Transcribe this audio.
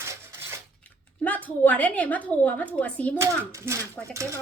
มะถั่วได้เนี่ย มะถั่ว มะถั่วสีม่วงนี่นะ กว่าจะเก็บเอา